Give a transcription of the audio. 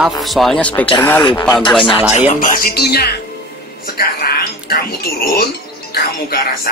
Soalnya speakernya lupa gua nyalain. Bahas itunya. Sekarang kamu turun, kamu ke arah.